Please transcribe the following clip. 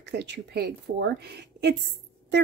That you paid for. It's their